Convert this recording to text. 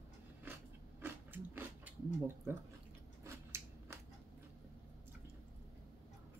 먹을게요.